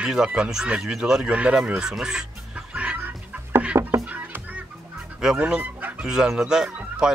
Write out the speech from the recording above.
Bir dakikanın üstündeki videoları gönderemiyorsunuz. Ve bunun üzerine de